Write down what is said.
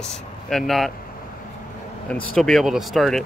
And still be able to start it.